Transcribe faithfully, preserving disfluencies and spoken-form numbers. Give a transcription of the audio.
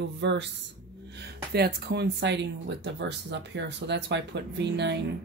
Verse that's coinciding with the verses up here. So that's why I put V nine.